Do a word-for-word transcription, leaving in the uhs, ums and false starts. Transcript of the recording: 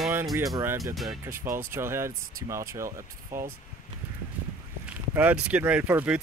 We have arrived at the Cush Falls Trailhead. It's a two mile trail up to the falls. Uh, just getting ready to put our boots